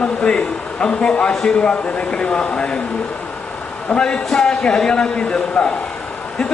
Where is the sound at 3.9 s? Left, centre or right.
Centre.